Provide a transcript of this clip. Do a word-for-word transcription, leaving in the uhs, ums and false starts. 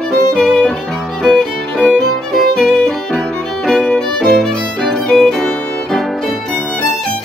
(no speech)